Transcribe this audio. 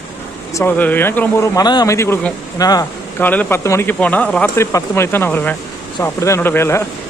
So அது எனக்கு ரொம்ப ஒரு மன அமைதி கொடுக்கும். ஏன்னா காலையில் 10 மணிக்கு போனால் ராத்திரி 10 மணிக்கு தான் நான் வருவேன். ஸோ அப்படி தான் என்னோடய வேலை.